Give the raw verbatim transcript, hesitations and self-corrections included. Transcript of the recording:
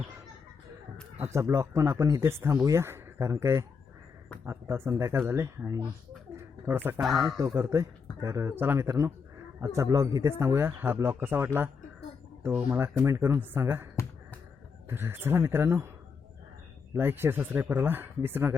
आजचा ब्लॉग पण आपण इथेच थांबूया, कारण काय आत्ता संध्याकाळ झाले आणि थोडासा काम आहे तो करतोय. तर चला मित्रांनो, आजचा ब्लॉग इथेच थांबूया. हा ब्लॉग कसा वाटला तो मला कमेंट करून सांगा. तर चला मित्रांनो, like, share, subscribe करायला विसरू नका.